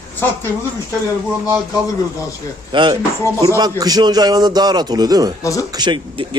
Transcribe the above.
Sattığımızı müşteri yani buranın kaldırmıyoruz daha şeye. Yani Şimdi sulama saati geldi. kurban kışın olunca hayvanlar daha rahat oluyor değil mi? Nasıl? Kışa.